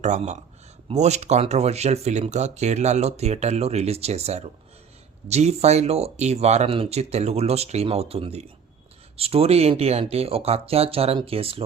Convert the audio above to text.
Drama. Most controversial ఫిలింగా కేరళలో థియేటర్లో release చేశారు. జీ5లో ఈ వారం నుంచి తెలుగులో స్ట్రీమ్ అవుతుంది. స్టోరీ ఏంటి అంటే, ఒక అత్యాచారం కేసులో.